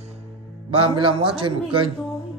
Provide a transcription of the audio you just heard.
35W trên một kênh.